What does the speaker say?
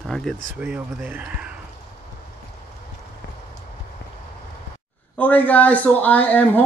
Target's way over there. Okay guys, so I am home.